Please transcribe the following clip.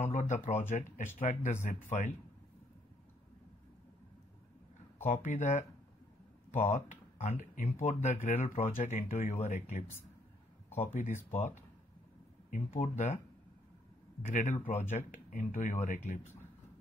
Download the project, extract the zip file, copy the path and import the Gradle project into your Eclipse. Copy this path, import the Gradle project into your Eclipse.